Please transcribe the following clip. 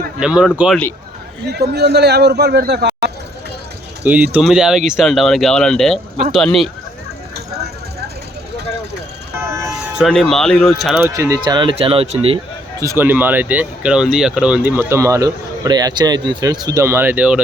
Number 1 quality. ఇది 950 రూపాయలు పెడతా. ఇది 950కి ఇస్తారంట మనకి కావాలంటే. మొత్తం అన్ని చూడండి. మాల్ ఈరోజు చాలా వచ్చింది, చాలా అంటే చాలా వచ్చింది. చూసుకోండి, మాల్ అయితే ఇక్కడ ఉంది, అక్కడ ఉంది, మొత్తం మాలు. ఇక్కడ యాక్షన్ అవుతుంది ఫ్రెండ్స్. చూద్దాం మాల్ అయితే.